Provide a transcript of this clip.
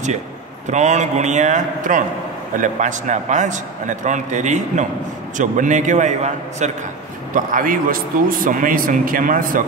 નીચે 3 ગુણ્યા 3 એટલે 5ના 5 અને 3 તેરી 9. જો બંને કેવા એવા સરખા. તો આવી વસ્તુ સમય સંખ્યામાં.